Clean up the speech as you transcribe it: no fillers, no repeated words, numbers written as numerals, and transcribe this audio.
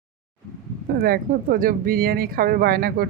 তো দেখো, তোজো বিরিয়ানি খাবে বায়না।